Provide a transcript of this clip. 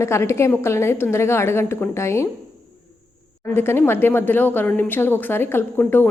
మనకు అరటికాయ ముక్కలు అనేది తొందరగా అడుగంటుకుంటాయి. అందుకని మధ్య మధ్యలో ఒక 2 నిమిషాలకు ఒకసారి కలుపుకుంటూ.